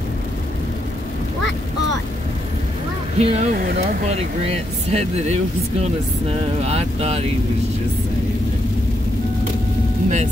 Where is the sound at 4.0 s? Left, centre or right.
Right.